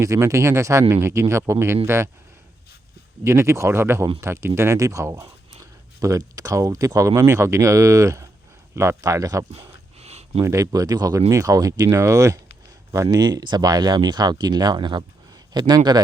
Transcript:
สิแม่นแต่เฮือนแต่ซานนึ่งให้กินครับผม เห็นแต่อยู่ในติบข้าวครับเด้อผม ถ้ากินแต่ในติบข้าว เปิดข้าวติบข้าวขึ้นมามีข้าวกินก็ เออ รอดตายแล้วครับ มื้อใดเปิดติบข้าวขึ้นมีข้าวให้กิน เอ้ย วันนี้สบายแล้ว มีข้าวกินแล้วนะครับ เฮ็ดหยังก็ได้